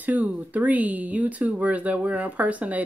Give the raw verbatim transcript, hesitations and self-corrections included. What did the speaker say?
Two, three YouTubers that we're impersonating.